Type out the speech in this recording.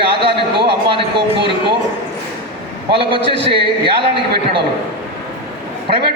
ఆదానికో అంబానికో ఇంకోరికో వాళ్ళకి వచ్చేసి యాలానికి పెట్టాడు వాళ్ళు. ప్రైవేట్.